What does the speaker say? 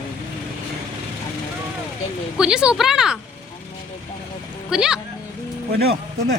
കുഞ്ഞു സൂപ്പറാണോ? കുഞ്ഞു. പൊന്നോ തിന്ന്.